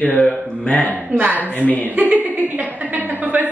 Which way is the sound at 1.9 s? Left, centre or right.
Right.